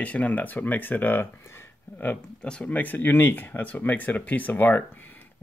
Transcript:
And that's what makes it unique. That's what makes it a piece of art.